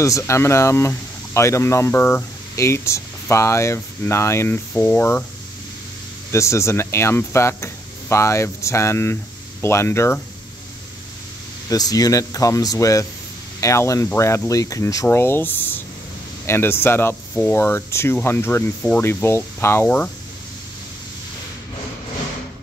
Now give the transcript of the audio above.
This is M&M item number 8594. This is an Amfec 510 blender. This unit comes with Allen Bradley controls and is set up for 240 volt power.